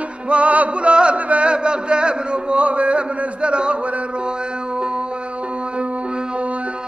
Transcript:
Ma kula dibe bextê min û bavê min ji te re were royê.